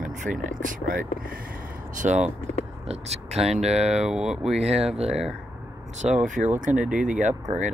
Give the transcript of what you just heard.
In Phoenix, right? So that's kind of what we have there. So if you're looking to do the upgrade,